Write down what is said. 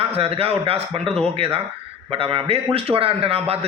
சரி, அதுக்காக ஒரு டாஸ்க் பண்ணுறது ஓகே தான். பட் அவன் அப்படியே குளிச்சுட்டு வரான்ட்டு நான் பார்த்து.